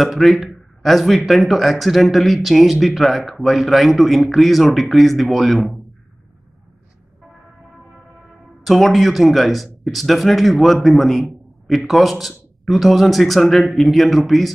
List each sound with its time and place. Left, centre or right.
0.0 s speech: centre
8.6 s speech: centre